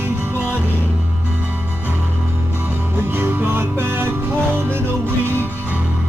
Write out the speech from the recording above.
Funny when you got back home in a week.